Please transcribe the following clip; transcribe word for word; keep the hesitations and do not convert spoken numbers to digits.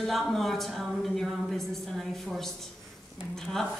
A lot more to owning your own business than I first thought.